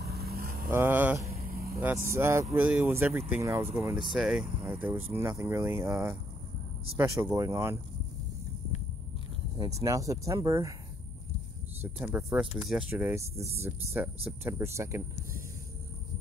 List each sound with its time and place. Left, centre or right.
0.0 s vehicle: right
0.7 s speech: centre
1.3 s vehicle: right
2.0 s speech: centre
9.6 s speech: centre
11.8 s speech: centre